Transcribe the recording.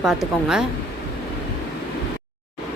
பார்த்துக்கோங்க.